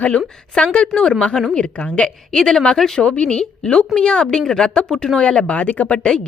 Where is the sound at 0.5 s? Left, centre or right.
Left.